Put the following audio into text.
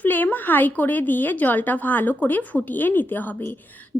Flame high করে দিয়ে জলটা ভালো করে ফুটিয়ে নিতে হবে।